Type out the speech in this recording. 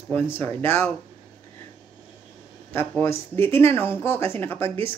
Sponsor daw. Tapos, di tinanong ko kasi nakapag